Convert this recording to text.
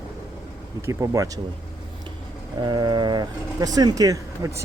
Які побачили. Косинки оці.